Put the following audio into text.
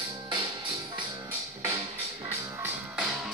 (no speech)